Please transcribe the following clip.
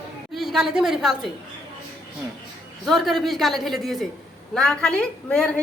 বিষ গালে দিয়ে মেরে ফেলছে, জোর করে বিষ গালে ঢেলে দিয়েছে। না খালি মেয়ের।